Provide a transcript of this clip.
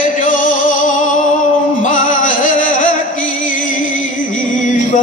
Yo más.